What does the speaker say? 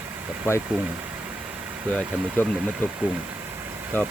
ก็ปล่อยกุ้ง เพื่อท่านผู้ชมได้มาตกกุ้งต่อ